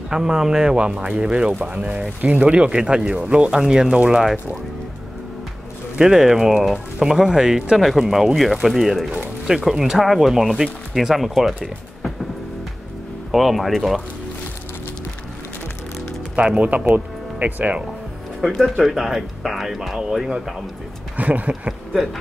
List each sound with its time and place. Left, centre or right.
0.1 s a man's voice: centre
5.9 s a man's voice: centre
13.3 s speech: centre
16.3 s speech: right
16.7 s speech: right
18.4 s speech: centre
21.2 s speech: right